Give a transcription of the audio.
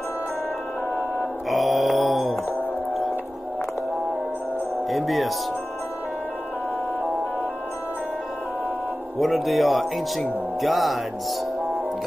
Oh, Ambius. One of the ancient gods.